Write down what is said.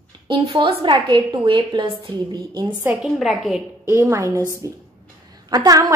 In first bracket 2a plus 3b, in second bracket a minus b. आता.